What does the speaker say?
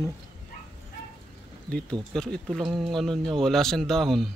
Dito, pero ito lang ano niya, wala siyang dahon.